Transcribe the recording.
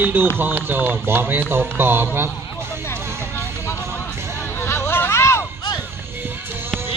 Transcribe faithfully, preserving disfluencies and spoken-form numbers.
ดูของโจรบอลไม่ได้ตกกรอบครับ